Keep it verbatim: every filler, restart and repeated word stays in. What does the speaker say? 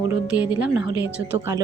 হলুদ দিয়ে দিলাম, নাহলে এঁচোড় তো কালো।